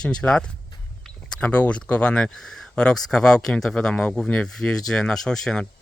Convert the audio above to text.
10 lat, a był użytkowany rok z kawałkiem, to wiadomo, głównie w jeździe na szosie, no.